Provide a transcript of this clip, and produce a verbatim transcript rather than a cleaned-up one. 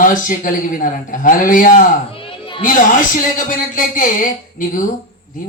ఆశ కలిగి వినాలంట. హల్లెలూయా. నీలో ఆశ లేకపోయినట్లయితే నీకు.